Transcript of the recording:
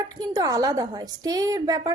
কিন্তু আলাদা হয়, স্টে এর ব্যাপার।